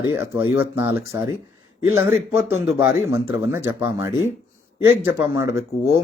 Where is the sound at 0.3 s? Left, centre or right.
Left.